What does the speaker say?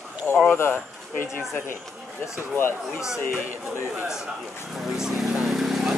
All the Beijing city. This is what we see in the movies when we see China.